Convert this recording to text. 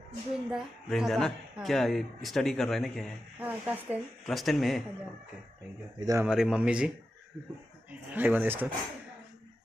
वृंदा। वृंदा ना? हाँ। क्या ये स्टडी कर रहा है ना, क्या है? हाँ, क्लास 10। क्लास 10 में है? Okay, thank you. इधर हमारी मम्मी जी। हाय भन्नु यस्तो।